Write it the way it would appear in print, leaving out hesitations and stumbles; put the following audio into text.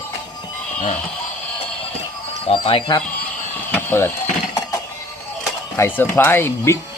ต่อไปครับ มาเปิด ไข่เซอร์ไพรส์ big.